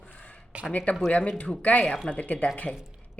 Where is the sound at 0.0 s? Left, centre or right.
Left.